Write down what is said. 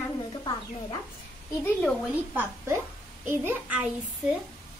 ഞാൻ നിങ്ങൾക്ക് പറഞ്ഞുതരാം. ഇത് ലോലിപപ്പ്, ഇത് ഐസ്.